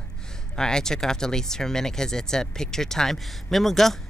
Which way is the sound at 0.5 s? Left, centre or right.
Centre.